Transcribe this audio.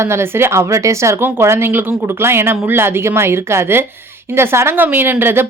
இருந்தாலும் சரி அவ்வளோ டேஸ்ட்டாக இருக்கும். குழந்தைங்களுக்கும் கொடுக்கலாம், ஏன்னா முள் அதிகமாக இருக்காது. இந்த சடங்கம் மீனுன்றது.